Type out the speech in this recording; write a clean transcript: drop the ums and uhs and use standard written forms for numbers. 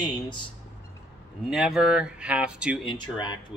Never have to interact with.